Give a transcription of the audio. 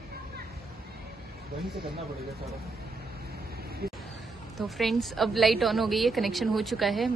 वहीं से करना पड़ेगा सारा। तो फ्रेंड्स अब लाइट ऑन हो गई है, कनेक्शन हो चुका है।